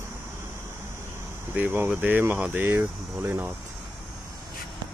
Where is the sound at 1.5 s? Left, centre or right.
Right.